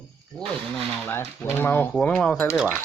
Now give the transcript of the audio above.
โอ้ย แมงเม่าหลาย แมงเม่า ขัวแมงเม่าใส่เลยว่ะ